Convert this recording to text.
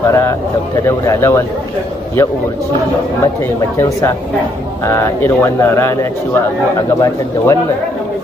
Zamfara Dr. Dauda Lawal ya umarci mataimakinsa a irin wannan rana cewa a zo a gabatar da wannan.